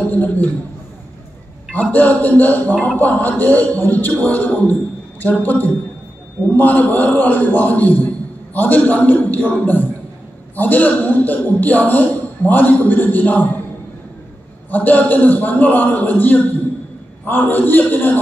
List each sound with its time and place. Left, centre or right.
0.1 s a man's voice: left
1.7 s a man's voice: left
14.7 s a man's voice: left